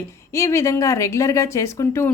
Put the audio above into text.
ఈ విధంగా రెగ్యులర్గా చేసుకుంటూ.